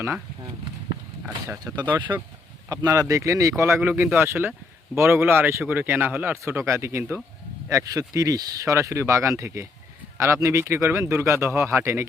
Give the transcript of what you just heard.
না? হ্যাঁ। আচ্ছা আচ্ছা। তো দর্শক আপনারা দেখলেন এই কলাগুলো কিন্তু আসলে বড়গুলো 250 করে কেনা হলো, আর ছোটো কাতি কিন্তু 130 সরাসরি বাগান থেকে। আর আপনি বিক্রি করবেন দুর্গাদহ হাটে নাকি?